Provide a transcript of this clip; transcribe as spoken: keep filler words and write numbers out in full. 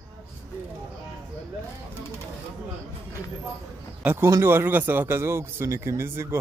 Akundi waje ugasaba akazi ko gusunika imizigo.